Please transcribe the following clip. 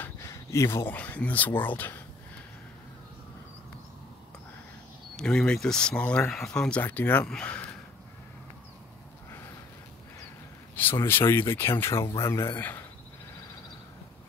Evil in this world. Let me make this smaller. My phone's acting up. Just want to show you the chemtrail remnant.